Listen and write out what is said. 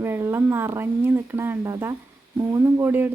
വെള്ളം നിറഞ്ഞ് നിൽക്കണ കണ്ടോ? അതാ മൂന്നും കൂടി.